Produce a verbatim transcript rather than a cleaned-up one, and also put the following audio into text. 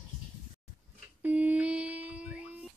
Mm.